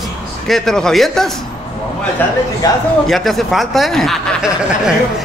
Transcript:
¿Qué, te los avientas? Vamos a echarle chingazo. Ya te hace falta, ¿eh?